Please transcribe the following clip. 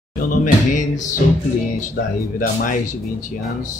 Meu nome é Renes, sou cliente da River há mais de 20 anos.